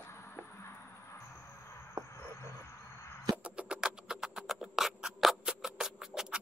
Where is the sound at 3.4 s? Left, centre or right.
Centre.